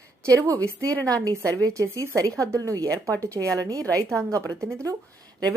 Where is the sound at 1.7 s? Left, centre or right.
Right.